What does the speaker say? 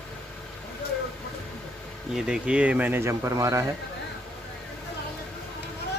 ये देखिए, मैंने जंपर मारा है।